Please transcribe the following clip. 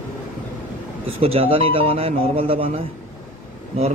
इसको ज़्यादा नहीं दबाना है, नॉर्मल दबाना है। नॉर्मल।